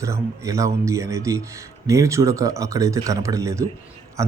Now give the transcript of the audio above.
విగ్రహం ఎలా ఉంది అనేది నేను చూడక అక్కడైతే కనపడలేదు.